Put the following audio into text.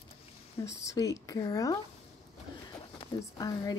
This sweet girl is already.